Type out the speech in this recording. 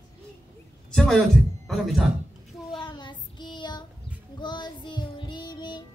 Sema yote mpaka mitano. Pua, masikio, ngozi, ulimi.